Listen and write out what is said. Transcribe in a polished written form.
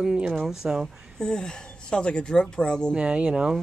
And, you know, so. Sounds like a drug problem. Yeah, you know.